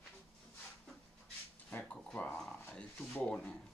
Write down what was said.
Ecco qua il tubone.